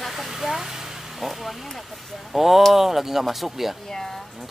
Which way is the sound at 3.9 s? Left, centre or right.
Centre.